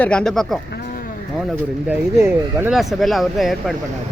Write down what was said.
இருக்கு அந்த பக்கம் மௌனகுரு. இந்த இது வள்ளலார் சபையில் அவர் தான் ஏற்பாடு பண்ணார்.